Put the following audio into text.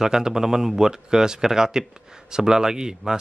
Misalkan teman-teman buat ke speaker aktif sebelah lagi,